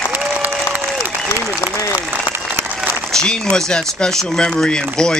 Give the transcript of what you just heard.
Gene was that special memory and voice.